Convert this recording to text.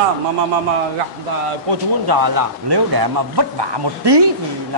Mà gặp cô chú giờ là nếu để mà vất vả một tí thì là.